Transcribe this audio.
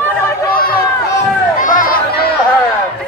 Blood on your hands.